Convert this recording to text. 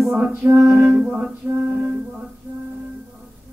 Watch.